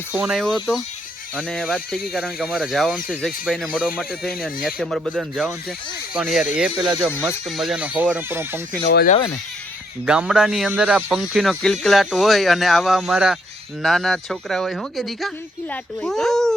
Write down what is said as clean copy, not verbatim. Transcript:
Phone આવ્યો હતો અને વાત થઈ ગઈ, કારણ કે અમારે જવાનું છે જક્ષભાઈને મળવા માટે થઈને અને ત્યાંથી અમારે બધાને જવાનું છે. પણ યાર, એ પેલા જો મસ્ત મજાનો હવાર પર પંખીનો અવાજ આવે ને, ગામડાની અંદર આ પંખીનો કિલકિલાટ હોય અને આવા અમારા નાના છોકરા હોય. શું કે દીકા? ખિલખિલાટ હોય.